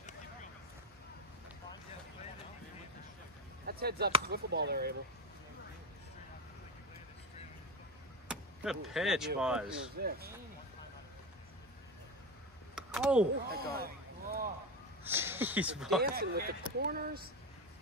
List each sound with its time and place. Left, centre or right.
3.6 s chop: right
4.3 s speech: right
8.3 s speech: centre
9.9 s speech: right
12.7 s a sound: centre
13.5 s speech: right
15.0 s speech: centre
16.0 s speech: right